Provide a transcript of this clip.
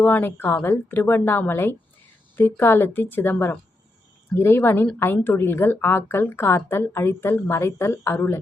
திருவானைக்காவல், திருவண்ணாமலை, திருக்காளத்தி, சிதம்பரம். இறைவனின் ஐந்தொழில்கள் ஆக்கல், காத்தல், அழித்தல், மறைத்தல், அருளல்.